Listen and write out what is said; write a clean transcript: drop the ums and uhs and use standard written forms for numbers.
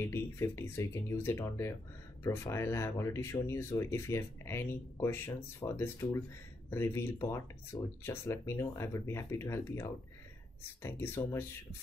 8050. So you can use it on the profile I have already shown you. So if you have any questions for this tool Revealbot, so just let me know. I would be happy to help you out. So thank you so much.